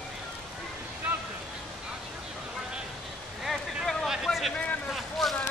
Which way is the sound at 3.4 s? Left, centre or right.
Centre.